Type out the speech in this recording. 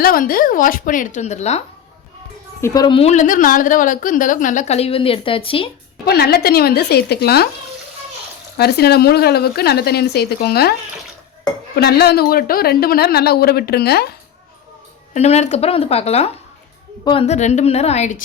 நல்லா வந்து வாஷ் பண்ணி எடுத்துகிட்டு வந்துடலாம். இப்போ ஒரு 3லேருந்து ஒரு 4 தடவை அளவுக்கு இந்த அளவுக்கு நல்லா கழுவி வந்து எடுத்தாச்சு. இப்போ நல்ல தண்ணி வந்து சேர்த்துக்கலாம். அரிசி நல்லா மூழ்கிற அளவுக்கு நல்ல தண்ணி வந்து சேர்த்துக்கோங்க. இப்போ நல்லா வந்து ஊறட்டும். 2 மணி நேரம் நல்லா ஊற விட்டுருங்க. 2 மணி நேரத்துக்கு அப்புறம் வந்து பார்க்கலாம். இப்போ வந்து 2 மணி நேரம் ஆயிடுச்சு.